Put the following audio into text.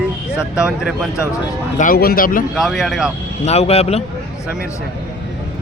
575364. गाव कोणतं आपलं? गाव येडगाव. नाव काय आपलं? समीर शेख.